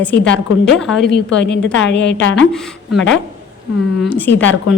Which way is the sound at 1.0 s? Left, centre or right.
Left.